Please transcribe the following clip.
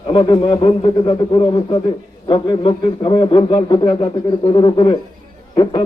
আমাদের মা বোনদেরকে যাতে কোনো অবস্থাতে চকলেট মকলেট খাওয়াইয়া ভুল ভাল বুঝে যাতে করে কোনো রকমে।